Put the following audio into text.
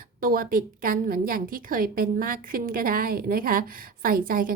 ตัวติดกันเหมือนอย่างที่เคยเป็นมากขึ้นก็ได้นะคะ ใส่ใจกัน